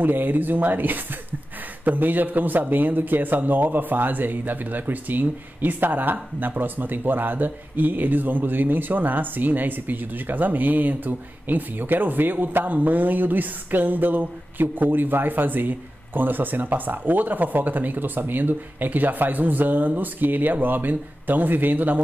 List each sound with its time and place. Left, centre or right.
0.0 s a man's voice: right